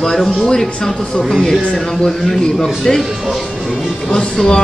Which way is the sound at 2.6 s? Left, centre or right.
Centre.